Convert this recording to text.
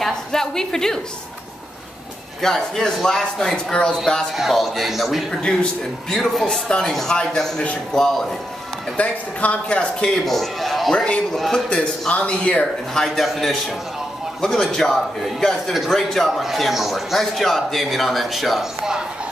That we produce. Guys, here's last night's girls basketball game that we produced in beautiful, stunning, high-definition quality. And thanks to Comcast Cable, we're able to put this on the air in high definition. Look at the job here. You guys did a great job on camera work. Nice job, Damien, on that shot.